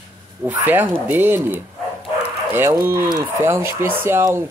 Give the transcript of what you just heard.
O ferro dele é um ferro especial.